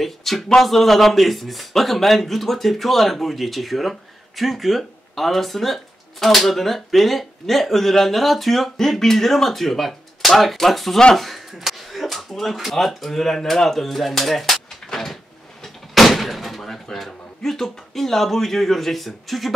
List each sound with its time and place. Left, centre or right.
0.0 s a man's voice: centre